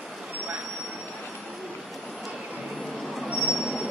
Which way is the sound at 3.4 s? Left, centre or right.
Centre.